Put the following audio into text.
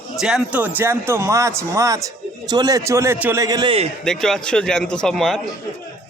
জ্যান্ত জ্যান্ত মাছ মাছ চলে চলে চলে গেলে। দেখতে পাচ্ছ জ্যান্ত সব মাছ।